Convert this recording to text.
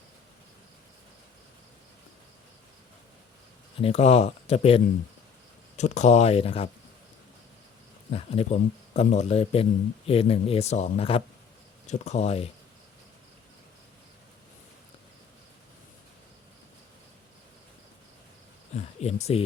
อันนี้ก็จะเป็น ชุดคอยนะครับ นะอันนี้ผมกำหนดเลยเป็น A1 A2 นะครับ ชุดคอย M4